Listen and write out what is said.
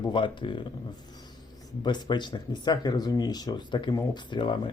Перебувати в безпечних місцях. Я розумію, що з такими обстрілами.